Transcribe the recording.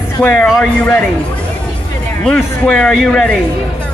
Square, are you ready? Loose square, are you ready?